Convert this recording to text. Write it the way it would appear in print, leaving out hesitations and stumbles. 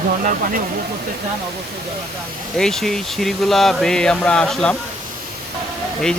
ঝর্ণার পানি উপভোগ করতে চান অবশ্যই ঝর্ণাটা আসবেন। এই সেই সিঁড়িগুলা বেয়ে আমরা আসলাম। এই।